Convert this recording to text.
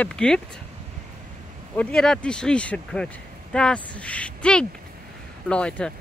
Gibt und ihr das nicht riechen könnt. Das stinkt, Leute.